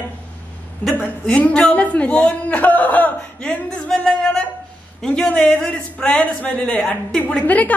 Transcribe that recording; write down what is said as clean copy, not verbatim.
ഇത് എന്ത് സ്മെല്ലാണ്! എനിക്ക് തോന്നുന്നു ഏതൊരു സ്പ്രേന്റെ സ്മെല്ലില്ലേ, അടിപൊളി.